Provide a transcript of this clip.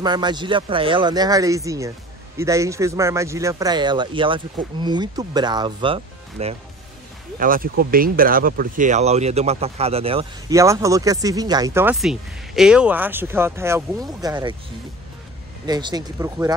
Uma armadilha pra ela, né, Harleyzinha? E daí a gente fez uma armadilha pra ela. E ela ficou muito brava, né? Ela ficou bem brava porque a Laurinha deu uma tacada nela. E ela falou que ia se vingar. Então, assim, eu acho que ela tá em algum lugar aqui. E a gente tem que procurar.